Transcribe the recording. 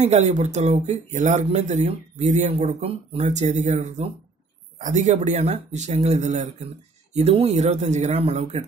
காளியை பொறுத்தளவுக்கு எல்லாருக்குமே தெரியும், வீரியம் கொடுக்கும், உணர்ச்சி அதிகரிக்கும், அதிகப்படியான விஷயங்கள் இதில் இருக்குன்னு. இதுவும் 25 கிராம் அளவுக்கு.